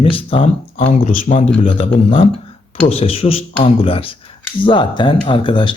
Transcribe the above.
Tam angulus mandibula'da bulunan processus angularis. Zaten arkadaşlar.